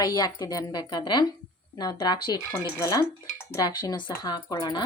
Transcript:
Fry ಆಗ್ತಿದೆ ಅನ್ಬೇಕಾದ್ರೆ ನಾವು ದ್ರಾಕ್ಷಿ ಇಟ್ಕೊಂಡಿದ್ವಲ್ಲ, ದ್ರಾಕ್ಷಿನೂ ಸಹ ಹಾಕ್ಕೊಳ್ಳೋಣ.